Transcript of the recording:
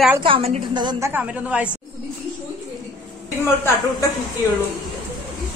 ഒരാൾ കമന്റ് ഇട്ടിട്ടുണ്ട്. എന്താ കമന്റ് ഒന്ന് വായിച്ചു. തട്ടുവിട്ട കുക്ക് ചെയ്യുള്ളൂ.